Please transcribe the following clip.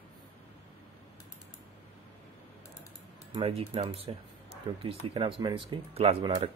Magic नाम से, क्योंकि इसी के नाम से मैंने इसकी क्लास बना रखी।